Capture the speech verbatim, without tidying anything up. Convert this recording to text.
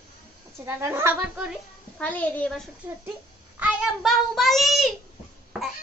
আচ্ছা দাঁড়ান, আবার করি, ফালিয়ে দিই এবার সত্যি সত্যি। I am Baahubali.